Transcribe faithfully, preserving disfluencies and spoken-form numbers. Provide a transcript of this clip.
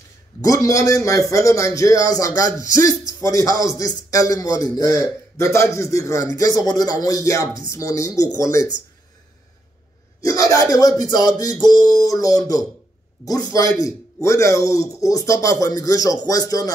Good morning, my fellow Nigerians. I got gist for the house this early morning. Uh, better gist dey ground. E get somebody wey I wan yab this morning, he go collect. You know that day when Peter Obi go London, Good Friday, when they go stop her for immigration, question.